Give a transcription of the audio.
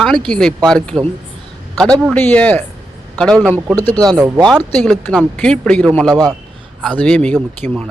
காணிக்கைகளை பார்க்கிறோம். கடவுள் நம்ம கொடுத்துருக்கிற அந்த வார்த்தைகளுக்கு நாம் கீழ்ப்படுகிறோம் அல்லவா, அதுவே மிக முக்கியமானது.